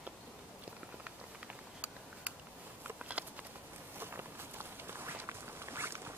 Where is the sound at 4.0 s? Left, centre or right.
Right.